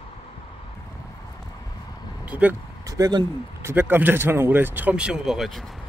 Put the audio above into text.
두백 감자 저는 올해 처음 심어봐가지고.